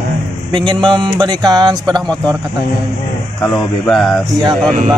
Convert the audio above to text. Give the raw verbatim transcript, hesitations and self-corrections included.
Ingin memberikan sepeda motor katanya. Kalau bebas. Iya, kalau bebas.